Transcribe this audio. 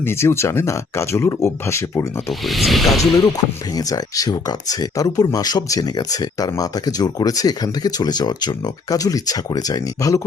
নিজেও জানে না কাজল ওর অভ্যাসে পরিণত হয়েছে। কাজলেরও ঘুম ভেঙে যায়, সেও কাঁদছে। তার উপর মা সব জেনে গেছে। তার মা তাকে জোর করেছে এখান থেকে চলে যাওয়ার জন্য। কাজল ইচ্ছা করে যায়নি, ভালো।